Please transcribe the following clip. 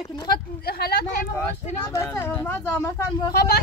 خب حالا تیم. ما زحمتن. خب.